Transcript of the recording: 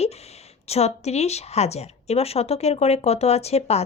36,000। এবার শতকের ঘরে কত আছে? 5।